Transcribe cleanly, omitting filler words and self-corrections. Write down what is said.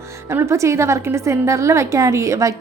നമ്മളിപ്പോൾ ചെയ്ത വർക്കിന്റെ സെൻറ്ററിൽ വയ്ക്കാൻ.